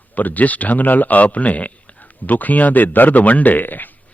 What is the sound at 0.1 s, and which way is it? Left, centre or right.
A man's voice, left.